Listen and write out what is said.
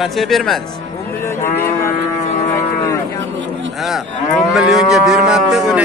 Qanchaga bermadingiz? 10 millionga bermadim. 12 million kami bor. Ha, 10 millionga bermabdi.